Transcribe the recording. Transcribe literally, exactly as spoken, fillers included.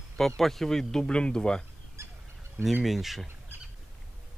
Попахивает дублем два. Не меньше.